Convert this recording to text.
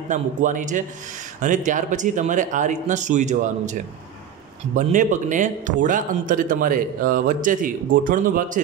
રીતના મૂકવાની છે અને ત્યાર પછી તમારે આ રીતના સૂઈ જવાનું છે. બંને પગને થોડા અંતરે તમારે વચ્ચેથી ગોઠણનો ભાગ છે.